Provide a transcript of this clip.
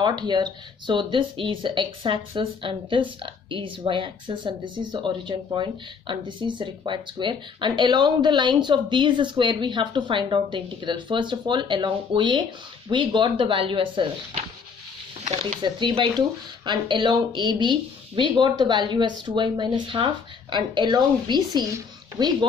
Here. So this is x-axis and this is y-axis and this is the origin point and this is the required square, and along the lines of these square we have to find out the integral. First of all, along OA we got the value as that is a 3 by 2, and along AB we got the value as 2i minus half, and along BC we got